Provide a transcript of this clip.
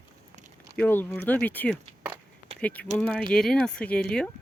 Yol burada bitiyor. Peki bunlar geri nasıl geliyor?